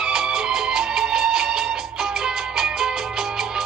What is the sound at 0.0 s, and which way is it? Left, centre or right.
Music, centre.